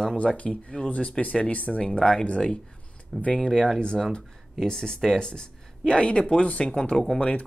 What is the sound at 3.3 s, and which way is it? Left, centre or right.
Speech, centre.